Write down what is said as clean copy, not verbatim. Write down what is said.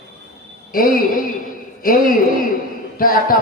এইটা একটা।